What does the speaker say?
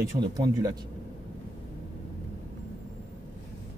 Direction de Pointe-du-Lac.